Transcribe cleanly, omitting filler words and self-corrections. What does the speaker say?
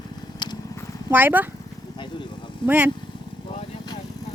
ไหวปะ ไทยสู้ดีกว่าครับ แม่น